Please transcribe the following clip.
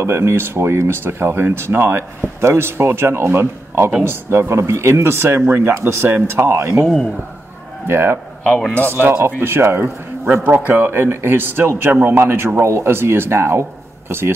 Bit of news for you, Mr. Calhoun. Tonight, those four gentlemen are going to be in the same ring at the same time. Ooh. Yeah. I will not start off the show. Red Brocco in his still general manager role as he is now, because he is